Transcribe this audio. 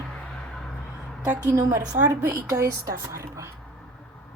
Taki numer farby i to jest ta farba.